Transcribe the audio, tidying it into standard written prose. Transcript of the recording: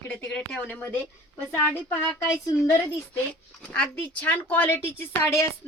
इकडे तिकडे ठेवण्यामध्ये. पण साडी पहा काय सुंदर दिसते, अगदी छान क्वालिटीची साडी.